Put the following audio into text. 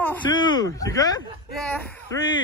2, you good? Yeah. 3.